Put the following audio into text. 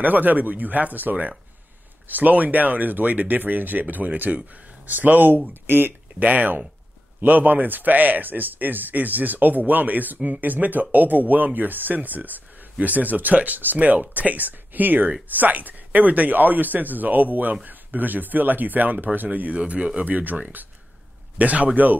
That's why I tell people you have to slow down. Slowing down is the way to differentiate between the two. Slow it down. Love bombing is fast. It's just overwhelming. It's meant to overwhelm your senses. Your sense of touch, smell, taste, hearing, sight, everything. All your senses are overwhelmed because you feel like you found the person of your dreams. That's how it goes.